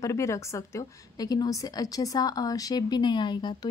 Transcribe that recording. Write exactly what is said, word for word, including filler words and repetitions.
भी रख सकते हो, लेकिन उससे अच्छे सा शेप भी नहीं आएगा। तो।